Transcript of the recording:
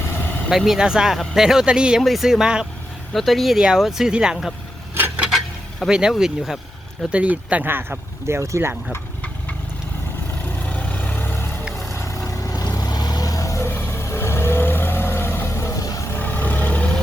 ใบมีดนาซาครับ แต่โรตารี่ยังไม่ได้ซื้อมาครับ โรตารี่เดี๋ยวซื้อทีหลังครับ เอาไปแนวอื่นอยู่ครับ โรตารี่ต่างหากครับ เดี๋ยวทีหลังครับ